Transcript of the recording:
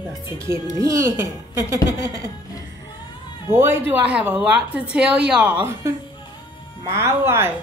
Got to get it in. Boy, do I have a lot to tell y'all. My life.